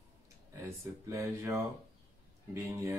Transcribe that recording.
It's a pleasure being here.